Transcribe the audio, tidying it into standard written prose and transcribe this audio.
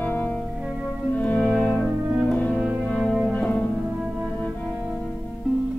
(no speech)